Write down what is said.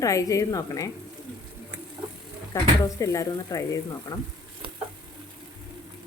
Try ചെയ്ത് നോക്കണേ. കക്ക റോസ്റ്റ് എല്ലാവരും ഒന്ന് ട്രൈ ചെയ്ത് നോക്കണം.